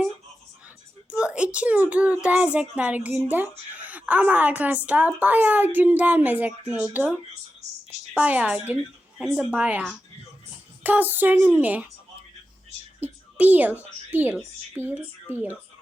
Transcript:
Bu iki noodle delecekler günde. Ama arkadaşlar bayağı gün delmeyecek noodle. Bayağı gün. Hem de bayağı. Kaç söyleyeyim mi? Bir yıl, bir yıl, bir yıl, bir yıl.